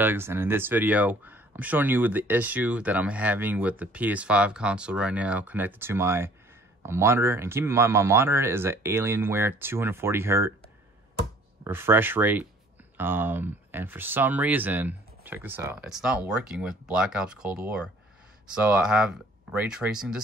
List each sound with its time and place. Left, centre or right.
0.0 s speech: centre
11.6 s speech: centre